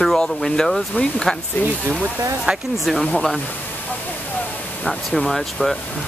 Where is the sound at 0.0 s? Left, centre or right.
Centre.